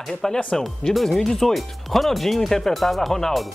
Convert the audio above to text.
Retaliação, de 2018. Ronaldinho interpretava Ronaldo.